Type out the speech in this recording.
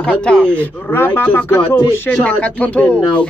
Righteous God, take charge even now,